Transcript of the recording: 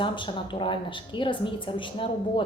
Замша натуральна шкіра змії — це ручна робота.